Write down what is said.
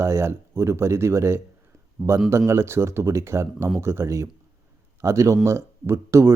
ആയാൽ ഒരു പരിധിവരെ ബന്ധങ്ങളെ ചേർത്ത് പിടിക്കാൻ നമുക്ക് കഴിയും. അതിലൊന്ന് വിട്ടുവീഴ്ച.